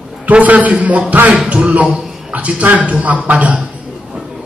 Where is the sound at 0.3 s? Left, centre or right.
Right.